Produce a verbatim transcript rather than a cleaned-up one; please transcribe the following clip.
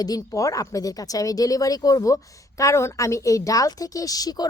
দিন পর আপনাদের কাছে আমি ডেলিভারি করব, কারণ আমি এই ডাল থেকে শিকড়।